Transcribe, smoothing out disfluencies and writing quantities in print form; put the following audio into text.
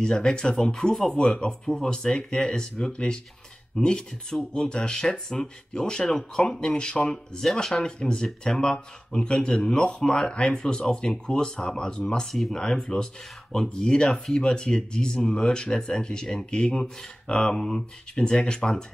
Dieser Wechsel vom Proof of Work auf Proof of Stake, der ist wirklich nicht zu unterschätzen. Die Umstellung kommt nämlich schon sehr wahrscheinlich im September und könnte nochmal Einfluss auf den Kurs haben, also einen massiven Einfluss. Und jeder fiebert hier diesem Merge letztendlich entgegen. Ich bin sehr gespannt.